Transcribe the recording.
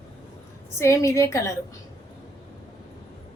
Same ఇదే colour.